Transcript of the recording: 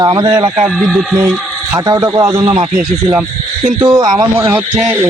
আমাদের এলাকার বিদ্যুৎ নেই, হাঁটাহুটা করার জন্য মাঠে এসেছিলাম, কিন্তু আমার মনে হচ্ছে।